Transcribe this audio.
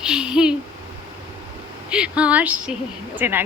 হাসছে। না।